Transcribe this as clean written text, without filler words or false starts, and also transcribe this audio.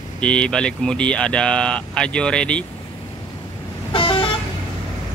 Di balik kemudi ada Ajo Ready.